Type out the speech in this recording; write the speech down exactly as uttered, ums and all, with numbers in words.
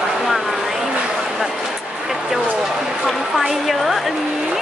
ไม้มีความแบบกระจกมีความไฟเยอะอันนี้